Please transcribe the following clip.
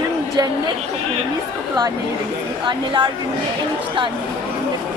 Tüm cennet kokulu, mis kokulu annelerimizin Anneler Günü'nü en içten dileklerimle.